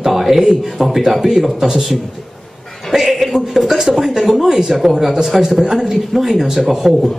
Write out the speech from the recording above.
Ei, vaan pitää piilottaa se synti. Ei, ja kaikista pahinta niin naisia kohdalla tässä kaikista pahinta, ainakin nainen on se, joka houkuttaa.